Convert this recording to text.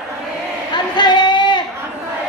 감사해.